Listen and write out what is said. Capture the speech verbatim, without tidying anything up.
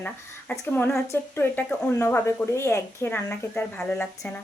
না। আজকে মনে হচ্ছে একটু এটাকে অন্যভাবে করি, ওই একঘেয়ে রান্না খেতে আর ভালো লাগছে না।